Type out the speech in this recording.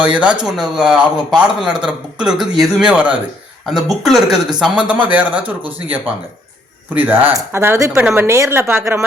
ஏதாச்சும் ஒன்று அவங்க பாடத்தில் நடத்துகிற புக்கில் இருக்கிறது எதுவுமே வராது. அந்த புக்கில் இருக்கிறதுக்கு சம்மந்தமாக வேற ஏதாச்சும் ஒரு கொஸ்டின் கேட்பாங்க. புரியுதா? அதாவது இப்போ நம்ம நேரில் பார்க்குற.